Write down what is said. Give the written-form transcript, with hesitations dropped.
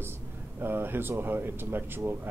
his or her intellectual